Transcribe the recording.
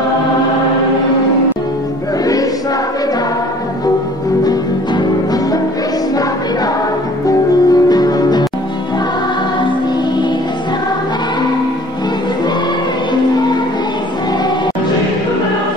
Feliz Navidad. Feliz Navidad. Frosty the Snowman is a fairy tale they say.